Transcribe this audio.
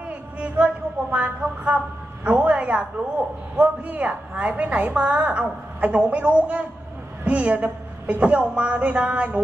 อีกทีก็ช่วงประมาณค่ำๆหนูอะอยากรู้ว่าพี่อะหายไปไหนมา เอ้าไอ้หนูไม่รู้ไง พี่จะไปเที่ยวมาด้วยนะไอ้หนู